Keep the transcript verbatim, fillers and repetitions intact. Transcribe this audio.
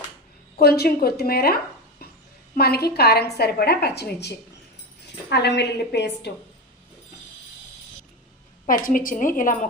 కొంచెం కొత్తిమీర, మనకి కారం సరిపడా పచ్చిమిర్చి, అల్లం వెల్లుల్లి పేస్టు. పచ్చిమిర్చిని ఇలా.